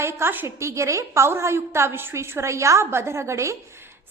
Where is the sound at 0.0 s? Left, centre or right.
Right.